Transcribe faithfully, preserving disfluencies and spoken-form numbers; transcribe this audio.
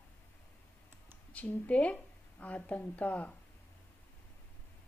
ಚಿಂತೆ, ಆತಂಕ.